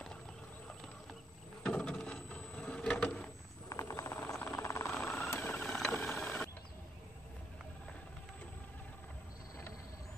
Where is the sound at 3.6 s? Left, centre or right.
Left.